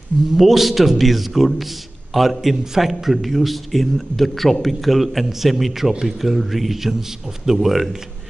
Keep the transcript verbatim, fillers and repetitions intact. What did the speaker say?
Most of these goods are in fact produced in the tropical and semi-tropical regions of the world.